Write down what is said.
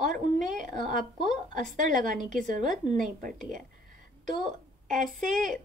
और उनमें आपको अस्तर लगाने की ज़रूरत नहीं पड़ती है। तो ऐसे